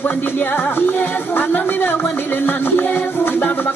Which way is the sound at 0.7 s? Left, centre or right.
Left.